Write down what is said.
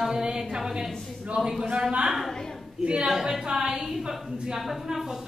Esta porque lógico, normal. Si la has puesto ahí, si has puesto una foto.